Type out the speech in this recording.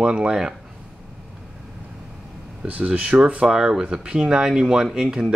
One lamp. This is a Surefire with a P91 incandescent.